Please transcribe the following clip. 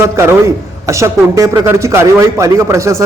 कारवाई अशा कोणत्याही प्रकारची कार्यवाही पालिका प्रशासन.